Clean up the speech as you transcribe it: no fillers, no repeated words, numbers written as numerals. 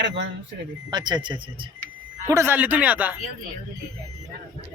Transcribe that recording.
अच्छा. कुठं चालले तुम्ही आता?